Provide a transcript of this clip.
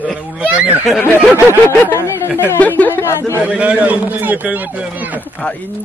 ഉരുളക്കിഴങ്ങ്. ഇഞ്ചി.